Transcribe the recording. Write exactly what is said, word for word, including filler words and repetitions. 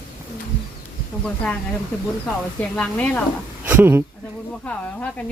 อืมต้องบ่สร้างไงทำสบุญเข้าเสียงดังแน่เราอ่ะ สบุญบ่เข้าแล้วพากัน